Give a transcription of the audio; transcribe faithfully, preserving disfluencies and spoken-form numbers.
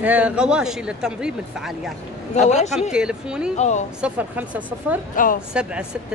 آه، غواشي لتنظيم الفعاليات. غواشي؟ رقم تليفوني آه. صفر خمسة صفر آه. سبعة ستة.